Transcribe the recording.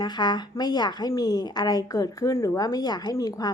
นะคะ ไม่อยากให้มีอะไรเกิดขึ้นหรือว่าไม่อยากให้มีความ